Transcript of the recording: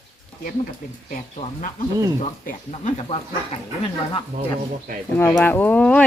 เจ็ดมันก็เป็น82เนาะมันก็เป็น28เนาะมันก็บ่ไก่มันบ่เนาะ บ่ไก่ ว่าโอ้ย